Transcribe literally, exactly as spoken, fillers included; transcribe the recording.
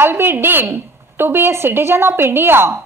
Be deemed to be a citizen of India.